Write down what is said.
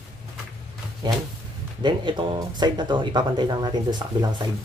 Yan. Then, itong side na to, ipapantay lang natin doon sa kabilang side.